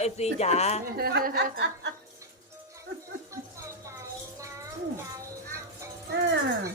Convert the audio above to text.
FC จ๋า